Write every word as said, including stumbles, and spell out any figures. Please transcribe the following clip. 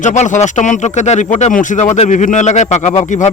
রাজ্যপাল স্বরাষ্ট্রমন্ত্রককে দেওয়া রিপোর্টে মুর্শিদাবাদের বিভিন্ন এলাকায় পাকাপাকিভাবে।